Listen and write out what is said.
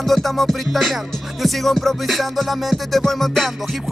Estamos freestyleando, yo sigo improvisando, la mente te voy matando. Hip.